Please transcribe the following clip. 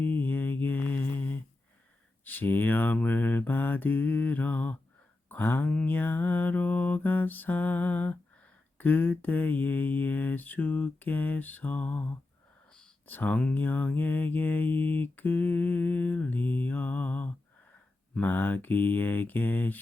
마귀에게 시험을 받으러 광야로 가사 그때에 예수께서 성령에게 이끌리어 마귀에게.